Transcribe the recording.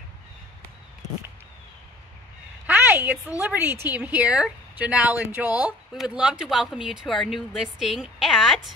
Hi, it's the Liberty team here, Janelle and Joel. We would love to welcome you to our new listing at